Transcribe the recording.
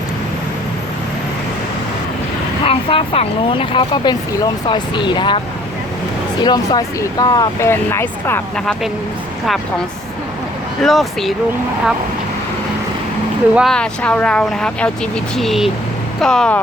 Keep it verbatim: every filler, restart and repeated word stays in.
ทางฝ้ากฝั่งนู้นนะคะ ก็เป็นสีลมซอยสี่นะครับ สีลมซอยสี่ก็เป็นไนท์คลับนะคะ เป็นคลับของ โลกสีรุ้งนะครับ หรือว่าชาวเรานะครับ แอล จี บี ที ก็